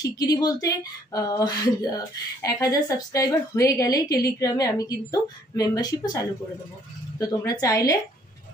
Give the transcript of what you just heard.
শিগগিরই বলতে 1000 সাবস্ক্রাইবার হয়ে গেলেই টেলিগ্রামে আমি কিন্তু মেম্বারশিপও চালু করে দেবো। তো তোমরা চাইলে।